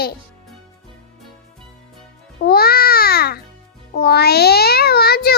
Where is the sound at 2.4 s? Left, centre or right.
Left.